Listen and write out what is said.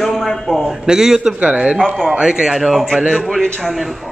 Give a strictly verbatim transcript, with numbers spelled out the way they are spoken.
Jomar po. Nag-YouTube ka rin? Opo. Ay, kaya naman pala. O F W channel po.